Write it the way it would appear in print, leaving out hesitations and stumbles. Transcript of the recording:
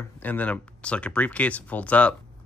And then it's like a briefcase, it folds up.